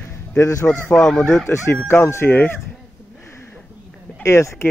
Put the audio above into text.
Dit is wat de farmer doet als hij vakantie heeft. De eerste keer.